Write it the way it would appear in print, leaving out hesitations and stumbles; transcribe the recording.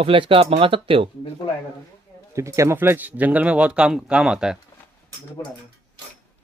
Camouflage का आप मंगा सकते हो? बिल्कुल आएगा सर, क्योंकि कैमोफ्लेज जंगल में बहुत काम आता है। बिल्कुल आएगा।